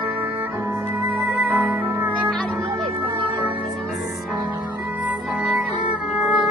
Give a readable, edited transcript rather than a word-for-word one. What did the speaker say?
(no speech)